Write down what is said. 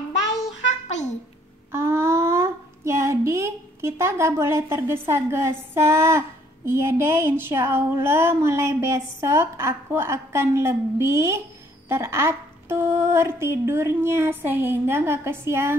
Baihaqi. Oh, jadi kita gak boleh tergesa-gesa. Iya deh, insya Allah mulai besok aku akan lebih teratur tidurnya sehingga gak kesiangan.